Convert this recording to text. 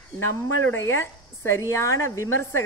நம்மளுடைய சரியான விமர்சகர்.